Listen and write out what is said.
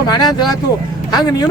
ಮಾಡ್ಯ ಅಂತ ಹೇಳತ್ತು. ಹಂಗೆ ನೀನು.